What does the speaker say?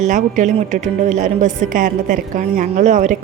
എല്ലാ കുട്ടികളെയും വിട്ടിട്ടുണ്ട്. എല്ലാവരും ബസ് കയറേണ്ട തിരക്കാണ്. ഞങ്ങളും അവരെ.